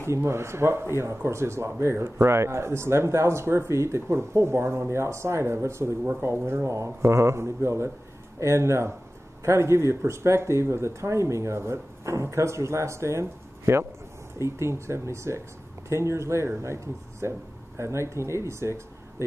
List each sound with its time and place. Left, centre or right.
0.0 s speech: right